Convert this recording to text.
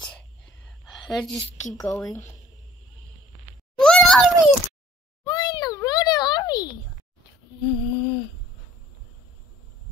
Let's just keep going. What are we? What in the world are we?